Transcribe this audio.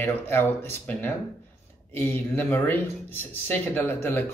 El Espinal y Limarí, cerca de la